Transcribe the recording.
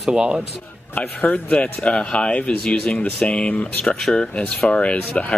to wallets. I've heard that Hive is using the same structure as far as the